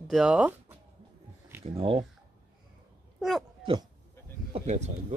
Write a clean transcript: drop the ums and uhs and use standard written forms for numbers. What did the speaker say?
Da. Genau. Ja. Ja. Mehr zeigen wir.